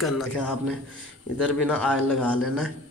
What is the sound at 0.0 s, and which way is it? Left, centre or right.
A man's voice, centre.